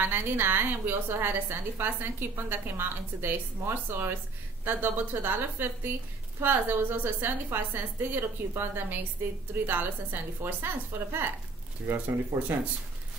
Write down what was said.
$5.99, and we also had a 75-cent coupon that came out in today's Smart Source that doubled to $1.50. Plus, there was also a 75 cents digital coupon that makes the $3.74 for the pack. $3.74.